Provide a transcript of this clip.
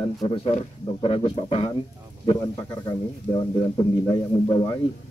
Profesor Dr. Agus Pakpahan, Dewan Pakar kami, Dewan Pembina yang membawahi